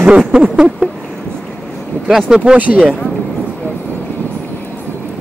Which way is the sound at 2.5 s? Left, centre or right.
Right.